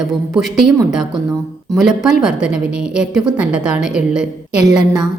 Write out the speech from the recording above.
പുഷ്ടിയും ഉണ്ടാക്കുന്നു. മുലപ്പാൽ വർധനവിന് ഏറ്റവും നല്ലതാണ് എള്ള്. എള്ളെണ്ണ.